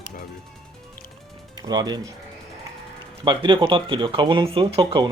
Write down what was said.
Kurabiye. Kurabiyeymiş. Bak direkt o tat geliyor. Kavunumsu, çok kavun.